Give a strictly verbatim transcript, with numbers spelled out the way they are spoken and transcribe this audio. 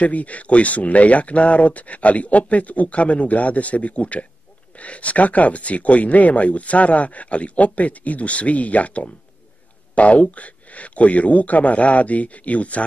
Koji su nejak narod, ali opet u kamenu grade sebi kuće. Skakavci koji nemaju cara, ali opet idu svi jatom. Pauk koji rukama radi i u.